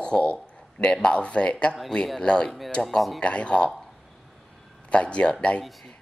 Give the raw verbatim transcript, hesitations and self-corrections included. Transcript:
Khổ để bảo vệ các quyền lợi cho con cái họ. Và giờ đây,